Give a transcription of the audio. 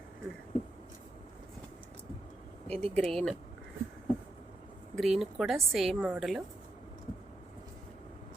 ఇది green, green కూడా same model.